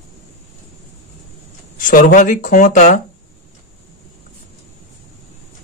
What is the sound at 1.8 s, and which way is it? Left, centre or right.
Speech, left.